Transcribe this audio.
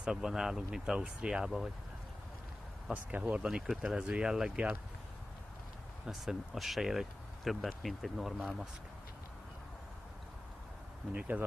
Rosszabban állunk, mint Ausztriában, hogy azt kell hordani kötelező jelleggel. Azt hiszem, az se ér többet, mint egy normál maszk. Mondjuk ez a